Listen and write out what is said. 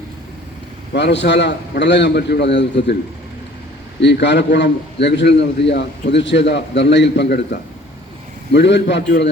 പാറശാല മണ്ഡലം കമ്മിറ്റിയുടെ നേതൃത്വത്തിൽ ഈ കാരക്കോണം ജംഗ്ഷനിൽ നടത്തിയ പ്രതിഷേധ ധർണയിൽ പങ്കെടുത്ത മുഴുവൻ പാർട്ടിയുടെ.